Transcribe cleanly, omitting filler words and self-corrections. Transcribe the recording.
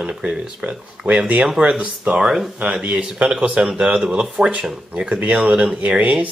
In the previous spread. We have the Emperor, the Star, the Ace of Pentacles, and the Wheel of Fortune. You could be dealing with an Aries.